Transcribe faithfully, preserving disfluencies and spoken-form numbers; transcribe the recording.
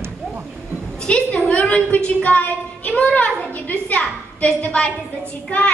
Всі снігуроньку чекають і мороза дідуся. Тож давайте зачекаємо.